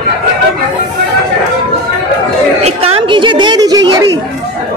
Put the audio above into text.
एक काम कीजिए, दे दीजिए ये भी।